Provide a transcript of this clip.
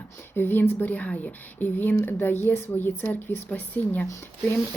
Він зберігає і Він дає своїй церкві спасіння тим,